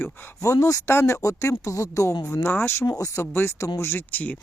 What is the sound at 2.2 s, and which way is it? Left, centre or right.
Speech, left.